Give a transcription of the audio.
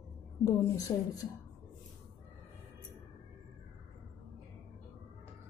दोन्ही साईडचा.